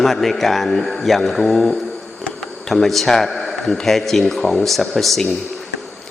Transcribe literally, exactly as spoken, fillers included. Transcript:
มารถในการอย่างรู้ ธรรมชาติอันแท้จริงของสรรพสิ่ง